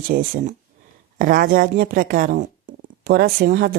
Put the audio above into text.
చేసెను. రాజాజ్ఞ ప్రకారం పురసింహ.